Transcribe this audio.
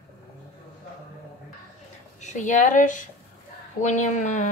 Și iarăși punem.